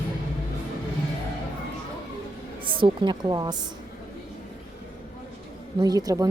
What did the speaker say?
Сукня клас. Ну, її треба.